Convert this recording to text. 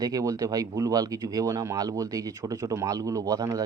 দেখে বলতে ভাই ভুলভাল কিছু ভেবো না, মাল বলতে এই যে ছোট ছোট মালগুলো বসানো থাকে।